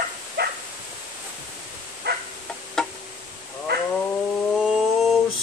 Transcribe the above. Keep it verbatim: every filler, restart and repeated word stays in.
Oh,